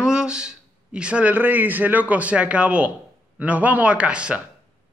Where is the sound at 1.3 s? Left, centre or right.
Right.